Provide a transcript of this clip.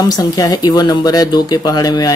संख्या है, even number है, 2 के पहाड़े में।